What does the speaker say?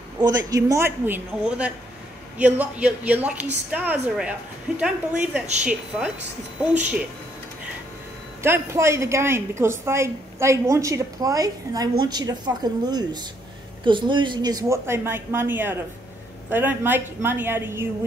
Or that you might win, or that your lucky stars are out. Don't believe that shit, folks. It's bullshit. Don't play the game, because they want you to play and they want you to fucking lose. Because losing is what they make money out of. They don't make money out of you winning.